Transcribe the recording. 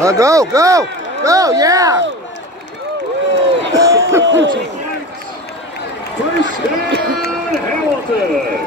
Go, go, go, yeah! First down, Hamilton.